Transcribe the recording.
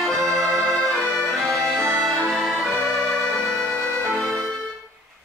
(no speech)